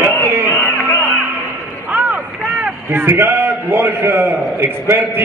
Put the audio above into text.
Приятели, досега говореха експерти.